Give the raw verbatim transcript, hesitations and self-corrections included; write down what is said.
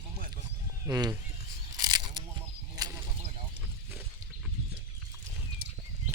อืม